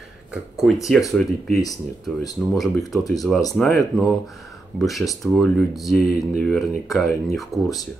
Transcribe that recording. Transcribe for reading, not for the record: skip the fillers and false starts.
Какой текст у этой песни? То есть, ну, может быть, кто-то из вас знает, но большинство людей наверняка не в курсе.